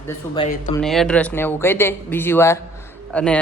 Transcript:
દસુભાઈ તમને એડ્રેસ ને એવું કહી દે બીજી વાર. અને.